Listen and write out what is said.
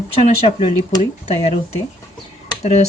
छान अशी आपली पुरी तयार होते. तर.